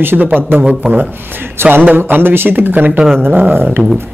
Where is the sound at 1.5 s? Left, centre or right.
Right.